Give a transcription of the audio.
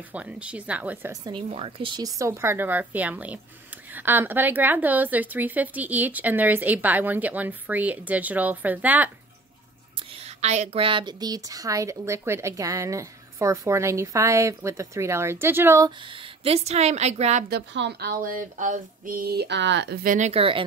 When she's not with us anymore, because she's so part of our family. But I grabbed those. They're $3.50 each, and there is a buy one, get one free digital for that. I grabbed the Tide liquid again for $4.95 with the $3 digital. This time I grabbed the Palmolive of the vinegar and